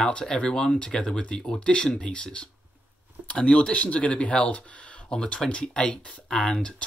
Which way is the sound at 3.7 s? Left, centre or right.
Left.